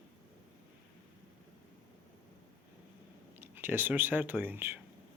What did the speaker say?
Cesur sert oyuncu.